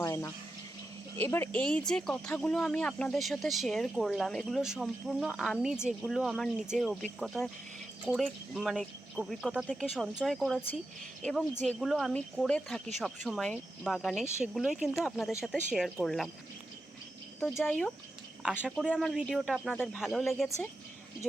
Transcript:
হয় না। এবার এই যে কথাগুলো আমি আপনাদের সাথে শেয়ার করলাম, এগুলো সম্পূর্ণ আমি যেগুলো আমার নিজের অভিজ্ঞতা করে, মানে অভিজ্ঞতা থেকে সঞ্চয় করেছি এবং যেগুলো আমি করে থাকি সব সময় বাগানে, সেগুলোই কিন্তু আপনাদের সাথে শেয়ার করলাম। তো যাই হোক, আশা করি আমার ভিডিওটা আপনাদের ভালো লেগেছে।